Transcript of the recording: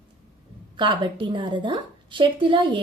కాబట్టి నారద, షట్తిల.